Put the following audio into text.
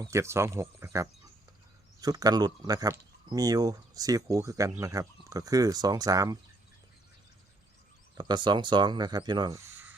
2726นะครับ ชุดกันหลุดนะครับ มีอยู่4คู่คือกันนะครับ ก็คือ 23 แล้วก็ 22 นะครับพี่น้อง